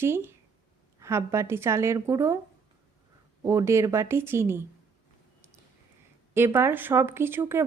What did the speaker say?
Half বাটি চালের গুঁড়ো ও 1.5 বাটি চিনি। এবার সব কিছুকে